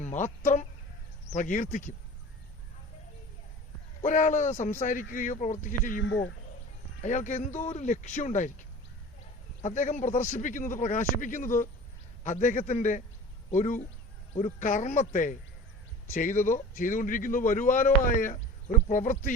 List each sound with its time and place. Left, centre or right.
0.0 s a man's voice: left
4.0 s a man's voice: left
7.0 s a man's voice: left
9.6 s a man's voice: left